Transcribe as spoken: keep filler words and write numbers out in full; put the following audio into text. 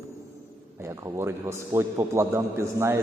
А як говорить Господь, по плодам пізнаєте.